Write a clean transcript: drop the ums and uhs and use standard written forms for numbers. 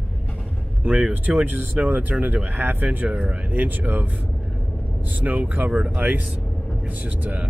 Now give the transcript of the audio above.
Maybe it was 2 inches of snow that turned into a half inch or an inch of snow-covered ice. It's just